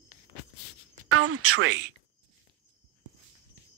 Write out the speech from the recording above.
Tree.